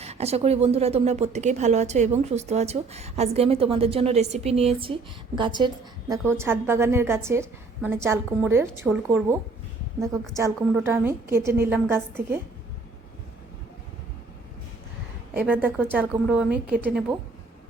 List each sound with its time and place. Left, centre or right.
0.0 s a woman's voice: right
15.4 s a woman's voice: centre